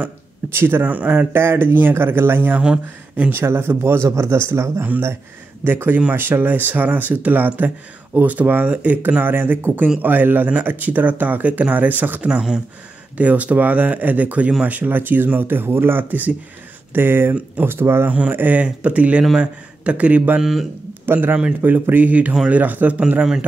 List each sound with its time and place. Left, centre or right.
0.0 s speech: right
0.8 s speech: right
1.3 s speech: right
2.6 s speech: centre
3.3 s speech: right
5.6 s speech: right
12.3 s speech: centre; by 18.1 s right
18.3 s speech: right
21.0 s speech: right